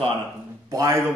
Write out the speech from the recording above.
On it. By the